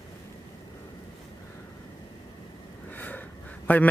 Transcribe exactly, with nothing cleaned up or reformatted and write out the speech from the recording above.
भाई।